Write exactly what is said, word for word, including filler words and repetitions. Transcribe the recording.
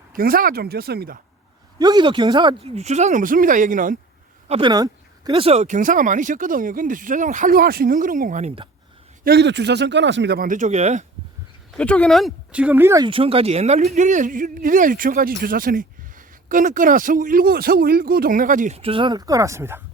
경사가 좀 졌습니다. 여기도 경사가 주차장 없습니다. 여기는 앞에는. 그래서 경사가 많이 졌거든요. 근데 주차장을 활용할 수 있는 그런 공간입니다. 여기도 주차선 꺼놨습니다. 반대쪽에. 이쪽에는 지금 리라 유치원까지, 옛날 리라, 리라 유치원까지 주차선이 끊, 끊어 서구 일구, 서구 일구 동네까지 주차선을 꺼놨습니다.